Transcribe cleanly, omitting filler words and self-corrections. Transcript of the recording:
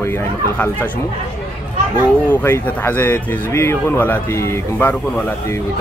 ወይ ናይ ምክልኻል እንታይ ሽሙ ብኡ ከይተታሕዘ እቲ ህዝቢ ይኹን ዋላ እቲ ግንባር ይኹን ዋላ እቲ።